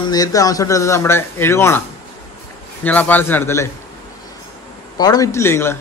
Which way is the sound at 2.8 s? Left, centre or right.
Centre.